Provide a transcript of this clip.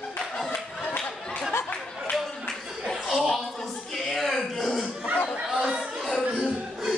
Oh, I'm so scared. I'm scared.